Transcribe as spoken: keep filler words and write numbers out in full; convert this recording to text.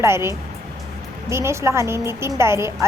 Dayre, Dinesh Lahane, Nitin Dayre.